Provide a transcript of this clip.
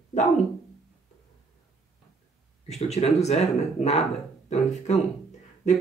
Dá 1. Eu estou tirando zero, né? Nada. Então, ele fica 1.